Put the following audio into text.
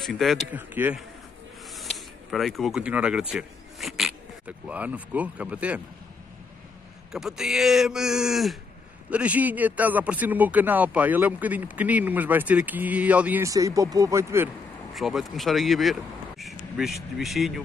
Sintética, que é. Espera aí que eu vou continuar a agradecer. Espetacular, não ficou? KTM. KTM! Laranjinha, estás a aparecer no meu canal, pá. Ele é um bocadinho pequenino, mas vais ter aqui audiência aí para o povo, vai-te ver. O pessoal vai-te começar aí a ver. Bichinho.